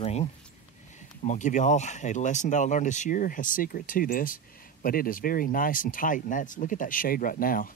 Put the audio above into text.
Green. I'm gonna give you all a lesson that I learned this year, a secret to this, but it is very nice and tight, and that's, look at that shade right now.